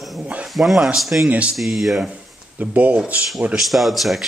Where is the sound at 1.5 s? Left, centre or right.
Centre.